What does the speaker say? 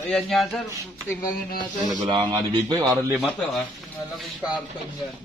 Ayan nga sir, timbangin natin. Ang nagulangan nga ni Big Boy, parang lima to ah. Malaking karton yan.